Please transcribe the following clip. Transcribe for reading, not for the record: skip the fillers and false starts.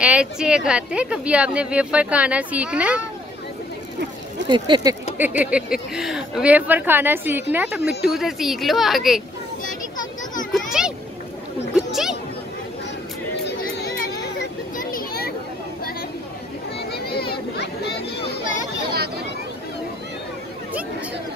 ऐसे खाते हैं, कभी आपने वेफर खाना सीखना है? वेफर खाना सीखना है तो मिट्टू से सीख लो आगे। Gucci Gucci.